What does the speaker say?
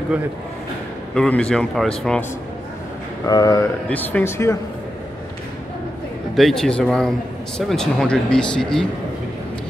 Go ahead. Louvre Museum, Paris, France. These things here, the date is around 1700 BCE.